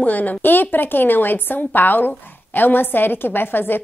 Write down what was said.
Humana. E para quem não é de São Paulo, é uma série que vai fazer